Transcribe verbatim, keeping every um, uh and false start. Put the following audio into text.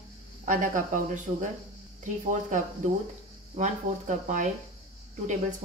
आधा cup powder sugar, three fourth cup दूध, one fourth cup oil, two table.